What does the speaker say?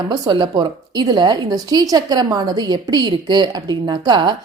நம்ம சொல்ல போறோம். இதுல இந்த ஸ்ரீ சக்கரமானது எப்படி இருக்கு அப்படின்னாக்கா,